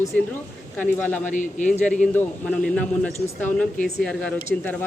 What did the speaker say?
చూసిండ్రు. కానీ వాళ్ళ మరి ఏం జరిగిందో మనం నిన్న మొన్న చూస్తూ ఉన్నాం. కేసీఆర్ గారు వచ్చిన తర్వాత.